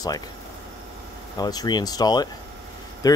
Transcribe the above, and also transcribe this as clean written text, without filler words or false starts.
Like. Now let's reinstall it.